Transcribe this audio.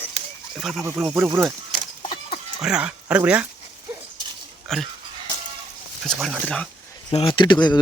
பொறுங்க பொறுங்க பொறுங்க. வர்றா, அட போறியா? அட ஃப்ரெண்ட்ஸ் பாருங்க, வந்துட்டான். நான் திருட்டு.